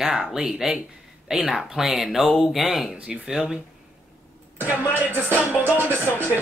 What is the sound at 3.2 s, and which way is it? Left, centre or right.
Speech, centre.